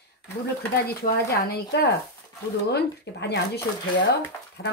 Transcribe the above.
물을 그다지 좋아하지 않으니까 물은 그렇게 많이 안 주셔도 돼요.